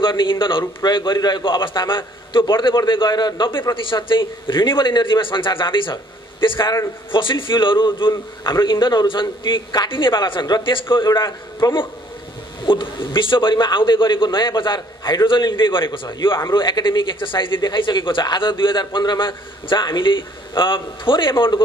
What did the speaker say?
गर्ने इन्धनहरू प्रयोग गरिरहेको अवस्थामा त्यो बढ्दै बढ्दै गएर 90% चाहिँ रिन्युएबल एनर्जीमा संसार जाँदैछ। त्यसकारण फोसिल फ्युलहरू जुन हाम्रो इन्धनहरू छन् ती काटिनेवाला छन् र त्यसको एउटा प्रमुख विश्वभरिमा आउँदै गरेको नयाँ बजार हाइड्रोजनले लिँदै गरेको छ। यो हाम्रो एकाडेमिक एक्सर्साइजले देखाइसकेको छ। आज 2015मा जहाँ हामीले थोरै एमाउन्टको।